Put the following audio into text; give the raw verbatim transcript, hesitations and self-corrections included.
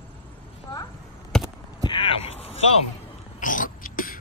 Ow, my thumb.